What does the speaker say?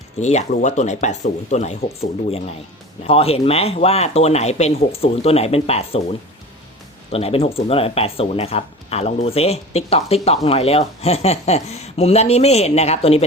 ทีนี้อยากรู้ว่าตัวไหน 80 ตัวไหน 60 ดูยังไงนะพอเห็นไหมว่าตัวไหนเป็น 60 ตัวไหนเป็น 80 ตัวไหนเป็น 60 ตัวไหนเป็น 80 นะครับ ลองดูซิติ๊กตอกติ๊กตอกหน่อยเร็ว มุมด้านนี้ไม่เห็นนะครับ ตัวนี้เป็น